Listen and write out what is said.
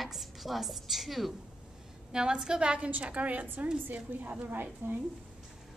X plus 2. Now let's go back and check our answer and see if we have the right thing.